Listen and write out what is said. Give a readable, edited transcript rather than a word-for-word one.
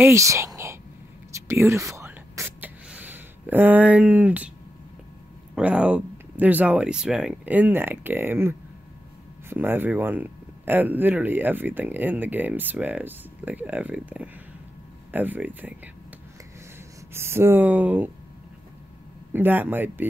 Amazing. It's beautiful. And, well, there's already swearing in that game from everyone. Literally everything in the game swears. Like, everything. Everything. So, that might be.